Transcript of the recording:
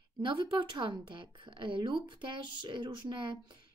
Nowy początek lub też różne